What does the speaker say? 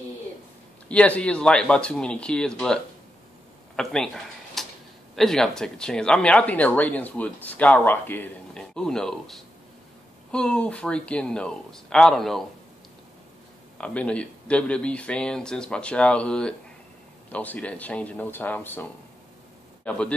Yes, he is liked by too many kids, but I think they just got to take a chance. I mean, I think their ratings would skyrocket, and who knows? Who freaking knows? I don't know. I've been a WWE fan since my childhood. Don't see that changing no time soon. Yeah, but this